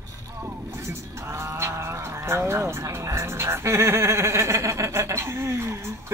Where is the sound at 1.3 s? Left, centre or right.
Right.